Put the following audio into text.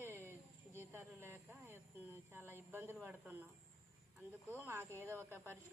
జీతాలు లేక చాలా ఇబ్బందులు పడుతున్నాం. అందుకు మాకు ఏదో ఒక పరిష్కారం.